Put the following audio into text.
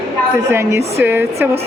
Тезеніс, це в